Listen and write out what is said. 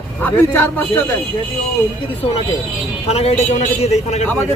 আপনি 4-5টা দেন। যেহেতু ও হুমকি দিচ্ছে ওনাকে, থানা গাড়িটাকে ওনাকে দিয়ে দেই, থানা গাড়ি। আমাকে।